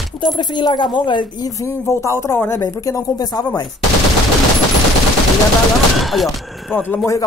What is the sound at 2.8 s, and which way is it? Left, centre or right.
Speech, left.